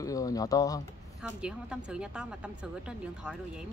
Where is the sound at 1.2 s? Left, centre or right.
Centre.